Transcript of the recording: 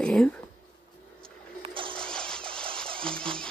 You.